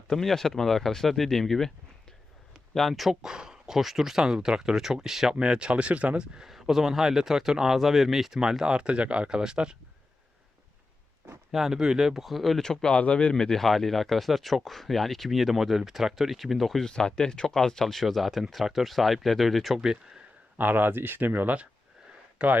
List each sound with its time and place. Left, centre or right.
0.1 s speech: centre
2.5 s a sound: centre
3.2 s speech: centre
5.3 s speech: centre
6.3 s speech: centre
11.5 s speech: centre
12.6 s speech: centre
16.8 s speech: centre
19.8 s speech: centre
20.6 s speech: right
22.4 s speech: right